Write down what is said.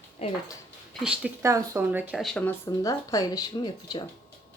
Evet, piştikten sonraki aşamasında paylaşım yapacağım.